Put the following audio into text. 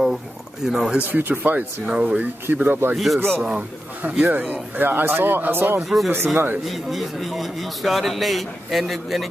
You know, his future fights. You know, keep it up like this. Yeah, I saw improvements tonight. He started late, and the